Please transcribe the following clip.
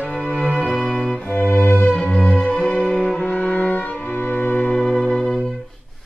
(no speech)